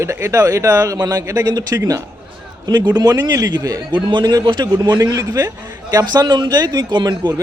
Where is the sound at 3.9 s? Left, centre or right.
Right.